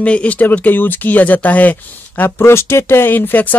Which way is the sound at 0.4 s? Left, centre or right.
Left.